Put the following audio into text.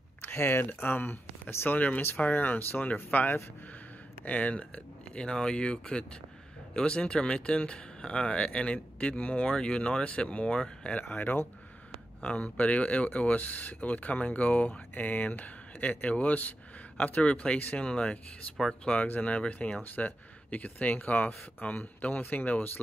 Had a cylinder misfire on cylinder 5, and you know, you could, it was intermittent, and it did more, you notice it more at idle, but it would come and go, and it was after replacing like spark plugs and everything else that you could think of. The only thing that was